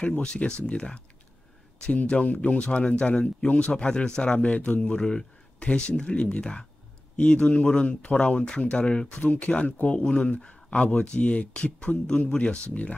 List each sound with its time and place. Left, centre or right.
0.2 s speech: left
2.0 s speech: left
4.4 s speech: left
9.1 s speech: left